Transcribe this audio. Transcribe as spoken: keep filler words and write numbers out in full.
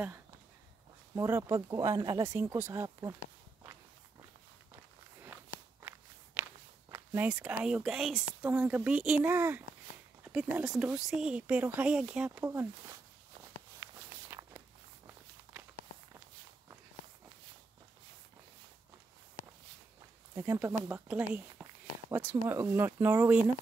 Mura pagkuan alas singko sa hapon. Nice kaayo guys. Tungang gabi na. Hapit na alas dose pero hayag gyapon. Daghan pa magbaklay. What's more og North Norway, no?